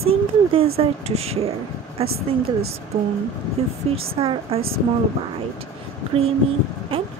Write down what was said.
Single desire to share, a single spoon. He feeds her a small bite, creamy and